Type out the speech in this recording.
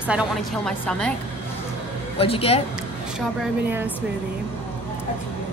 I don't want to kill my stomach. What'd you get? Strawberry banana smoothie.